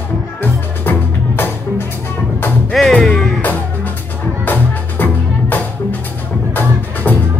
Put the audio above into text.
Hey.